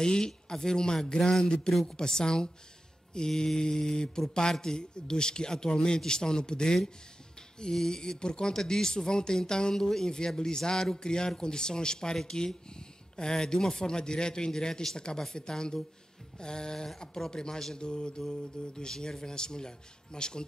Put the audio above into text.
Aí haver uma grande preocupação e por parte dos que atualmente estão no poder e por conta disso vão tentando inviabilizar ou criar condições para que de uma forma direta ou indireta isto acaba afetando a própria imagem do engenheiro Venâncio Mondlane. Mas com